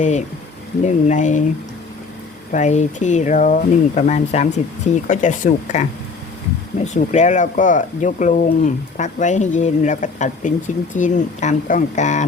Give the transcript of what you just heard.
นึ่งใน ไฟที่ร้อนนึ่งประมาณ 30 นาทีก็จะสุกค่ะ เมื่อสุกแล้วเราก็ยกลงพักไว้ให้เย็นแล้วก็ตัดเป็นชิ้นๆตามต้องการ